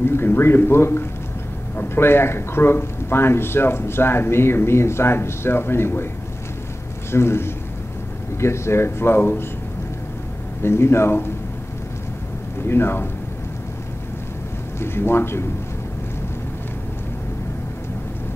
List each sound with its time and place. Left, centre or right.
0.0 s speech: left
7.1 s speech: left
10.6 s speech: left
12.6 s speech: left
14.8 s speech: left